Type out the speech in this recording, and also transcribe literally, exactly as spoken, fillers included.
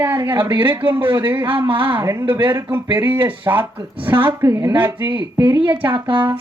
அப்படி இருக்கும்போது ஆமா ரெண்டு பேருக்கும் பெரிய ஷாக்கு. சாக்கு. என்னாச்சு? பெரிய சாக்கா.